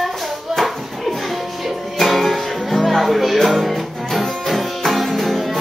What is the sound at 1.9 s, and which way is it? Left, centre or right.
Music, centre.